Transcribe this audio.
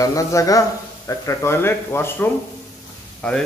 রান্নার জায়গা, একটা টয়লেট, ওয়াশরুম, আর এই।